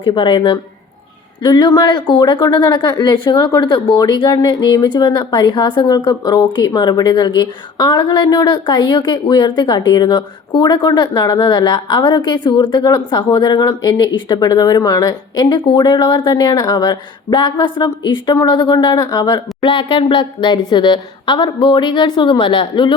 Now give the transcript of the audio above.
പറയുന്നു. ലുലുമാളിൽ കൂടെ കൊണ്ട് നടക്കാൻ ലക്ഷങ്ങൾ കൊടുത്ത് ബോഡി ഗാർഡിനെ നിയമിച്ചുവെന്ന പരിഹാസങ്ങൾക്കും റോക്കി മറുപടി നൽകി. ആളുകൾ എന്നോട് കൈയൊക്കെ ഉയർത്തി കാട്ടിയിരുന്നു. കൂടെ കൊണ്ട് നടന്നതല്ല. അവരൊക്കെ സുഹൃത്തുക്കളും സഹോദരങ്ങളും എന്നെ ഇഷ്ടപ്പെടുന്നവരുമാണ്. എന്റെ കൂടെയുള്ളവർ തന്നെയാണ് അവർ. ബ്ലാക്ക് വസ്ത്രം ഇഷ്ടമുള്ളതുകൊണ്ടാണ് അവർ black and black ധരിച്ചത്. Our body guards ഒന്നുമല്ല. ലുലു.